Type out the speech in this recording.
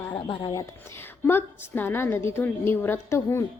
भराव्यात. मग स्नाना नदीतून निवृत्त होऊन.